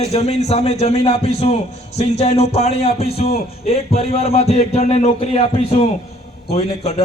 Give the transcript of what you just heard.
જમીન સામે જમીન આપીશું, સિંચાઈનું પાણી આપીશું, એક પરિવારમાંથી એક જણને નોકરી આપીશું, કોઈને કડર.